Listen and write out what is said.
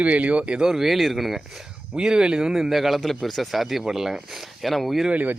வேலியோ ஏதோ ஒரு வேலி இருக்கணுங்க. உயிர் வேலி வந்து இந்த காலத்தில் பெருசாக சாத்தியப்படலைங்க. ஏன்னா உயிர் வேலி.